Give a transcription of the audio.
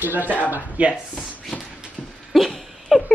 Give that to Abba. Yes.